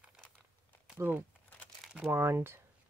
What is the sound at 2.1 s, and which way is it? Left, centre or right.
Speech, right.